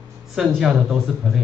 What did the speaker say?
剩下的都是 play。